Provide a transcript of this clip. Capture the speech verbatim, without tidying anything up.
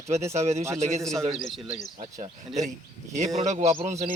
पाचव्या ते सहाव्या दिवशी लगेच पाचव्या ते सहाव्या रिझल्ट. दिवशी लगेच. अच्छा, तर हे प्रोडक्ट वापरून सनी.